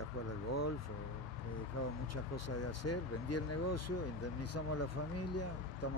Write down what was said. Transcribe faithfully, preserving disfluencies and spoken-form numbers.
A jugar al golf, o he dejado muchas cosas de hacer, vendí el negocio, indemnizamos a la familia, estamos.